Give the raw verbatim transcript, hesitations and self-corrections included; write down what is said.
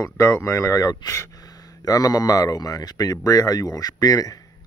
Don't, man. Like y'all, y'all know my motto, man. Spend your bread how you want to spend it.